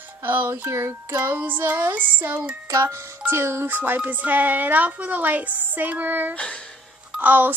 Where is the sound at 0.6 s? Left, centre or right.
Right.